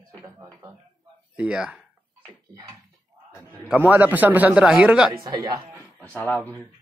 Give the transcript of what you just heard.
Sudah nonton. Iya. Sekian. Kamu ada pesan-pesan terakhir gak? Dari saya. Wassalam.